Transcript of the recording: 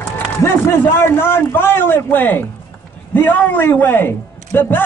This is our nonviolent way, the only way, the best.